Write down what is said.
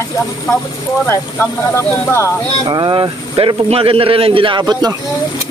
Kasi abot pa sa oras, pagka mga lang ba? Ah, pero pag maganda rin hindi naabot, no?